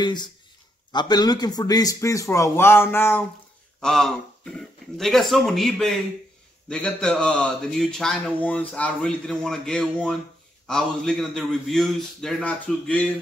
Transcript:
I've been looking for these pins for a while now. They got some on eBay. They got the new China ones. I really didn't want to get one. I was looking at the reviews. They're not too good.